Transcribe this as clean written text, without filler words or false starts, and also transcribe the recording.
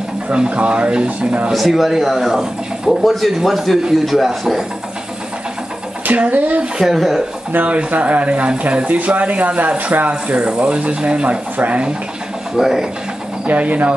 From Cars, you know. Is he riding on, what's your giraffe's name? Kenneth? Kenneth. No, he's not riding on Kenneth. He's riding on that tractor. What was his name? Like Frank? Frank. Yeah, you know,